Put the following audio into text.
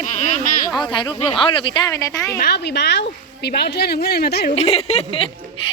เอาถ่ายรูปรวมเอาเหรอพี่ต้าไปไหนถ่าย พี่เบ้าพี่เบ้าพี่เบ้าเชิญน้ำเงินมาถ่ายรูป.